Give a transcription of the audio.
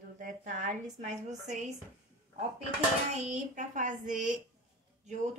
Detalhes, mas vocês optem aí para fazer de outro.